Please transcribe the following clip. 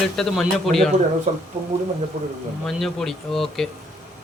ഇട്ടത് മഞ്ഞപ്പൊടിയാണ്. മഞ്ഞപ്പൊടിയാണ്, സ്വല്പം കൂടി മഞ്ഞപ്പൊടി ഇടുന്നുണ്ട്. മഞ്ഞപ്പൊടി, ഓക്കെ.